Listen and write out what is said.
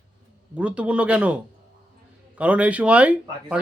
গুরুত্বপূর্ণ কেন? কারণ এই সময়।